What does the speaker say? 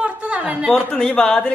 പുറത്ത് ഈ വാതിൽ.